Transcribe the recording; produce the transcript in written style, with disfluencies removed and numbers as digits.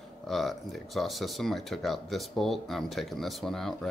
The exhaust system, I took out this bolt. I'm taking this one out right.